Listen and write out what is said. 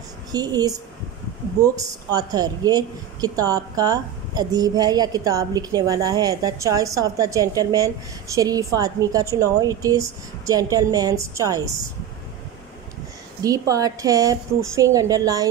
He is book's author, ये किताब का अदीब है या किताब लिखने वाला है। The choice of the gentleman, शरीफ आदमी का चुनाव। It is gentleman's choice. D part है प्रूफिंग, अंडरलाइन।